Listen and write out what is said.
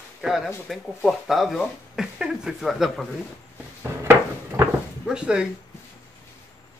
Caramba, bem confortável, ó. Não sei se vai dar pra ver. Gostei.